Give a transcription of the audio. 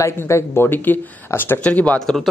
Like इनका एक body के स्ट्रक्चर की बात करूँ तो।